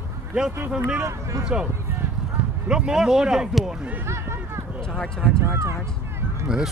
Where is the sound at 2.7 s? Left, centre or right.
Centre.